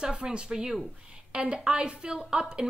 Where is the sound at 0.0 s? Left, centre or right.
Right.